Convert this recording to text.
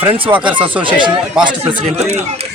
Friends Walkers Association past president.